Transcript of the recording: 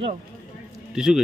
Tissue.